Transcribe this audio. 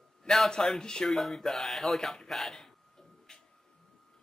Now time to show you the helicopter pad.